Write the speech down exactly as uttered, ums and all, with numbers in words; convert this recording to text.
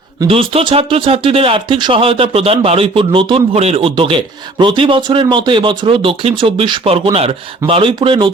দুস্থ ছাত্রছাত্রীদের আর্থিক সহায়তা প্রদান বারুইপুর নতুন ভোরের উদ্যোগে। প্রতি বছরের মতো এবছরও দক্ষিণ চব্বিশ পরগনার বারুইপুরে।